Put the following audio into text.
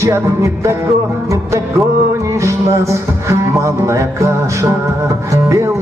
Не догонишь нас, манная каша, белый.